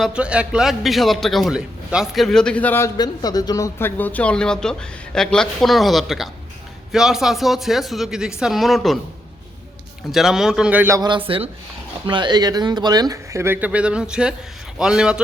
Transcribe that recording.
মাত্র 1,20,000 টাকা হলে। তো আজকের ভিডিও দেখে যারা আসবেন তাদের জন্য থাকবে হচ্ছে অনলি মাত্র 1,15,000 টাকা। ভিউয়ার্স, আছে হচ্ছে Suzuki Gixxer monotone. যারা মনোটন গাড়ি লাভার আছেন আপনারা এই গাড়িটা নিতে পারেন। এই বাইকটা পেয়ে যাবেন হচ্ছে অনলি মাত্র।